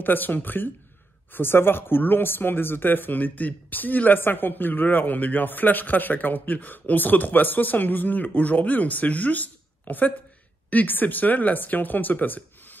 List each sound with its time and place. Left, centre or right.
0.0 s a man's voice: left
1.3 s speech: left
4.2 s a man's voice: left